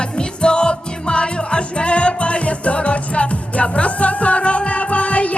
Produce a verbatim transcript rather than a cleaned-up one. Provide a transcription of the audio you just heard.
Так міцно обнімаю, аж гепає сорочка. Я просто королева.